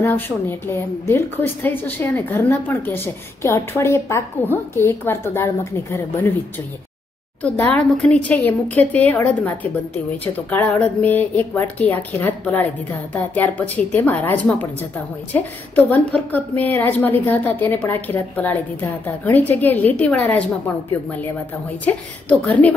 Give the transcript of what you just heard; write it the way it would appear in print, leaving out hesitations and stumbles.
બનાવશો ને એટલે એમ દિલ ખુશ થઈ જશે અને ઘરના પણ કહેશે કે અઠવાડિયે પાક્કું હો કે એકવાર તો દાળ મખની ઘરે બનવી જ જોઈએ. તો દાળ મખની છે એ મુખ્યત્વે અડદમાંથી બનતી હોય છે. તો કાળા અડદ મેં એક વાટકી આખી રાત પલાળી દીધા હતા. ત્યાર પછી તેમાં રાજમા પણ જતા હોય છે. તો 1/4 કપ મેં રાજમા લીધા હતા, તેને પણ આખી રાત પલાળી દીધા હતા. ઘણી જગ્યાએ લીટીવાળા રાજમા પણ ઉપયોગમાં લેવાતા હોય છે. તો ઘરની